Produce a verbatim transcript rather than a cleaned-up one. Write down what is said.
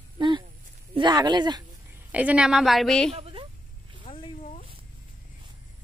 যা, আগলৈ যা। এইজনী আমাৰ বাৰ্বি। ভাল লাগিব।